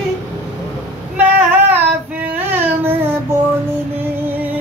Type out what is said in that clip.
महफिल में बोलने।